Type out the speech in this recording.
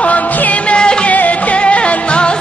Kime giden.